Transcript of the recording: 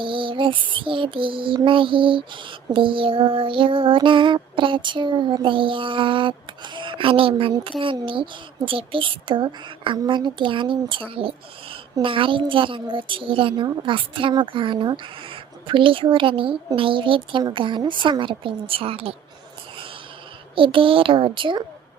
దేవస్య ధీమహి ధియో యో న ప్రచోదయాత్ అనే మంత్రాన్ని జపిస్తూ అమ్మను ధ్యానించాలి. నారింజ రంగు చీరను వస్త్రముగాను, పులిహోరని నైవేద్యముగాను సమర్పించాలి. ఇదే రోజు.